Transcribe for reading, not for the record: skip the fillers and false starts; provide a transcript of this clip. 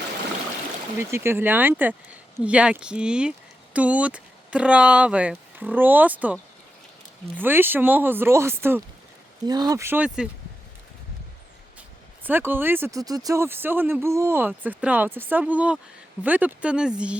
Ви тільки гляньте, які тут трави. Просто вище мого зросту. Я в шоці. Це колись тут цього всього не було, цих трав. Це все було витоптане.